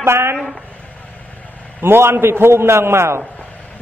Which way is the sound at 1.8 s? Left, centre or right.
Right.